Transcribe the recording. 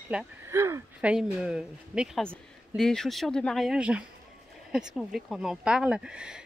Là, j'ai failli m'écraser. Les chaussures de mariage, est-ce que vous voulez qu'on en parle?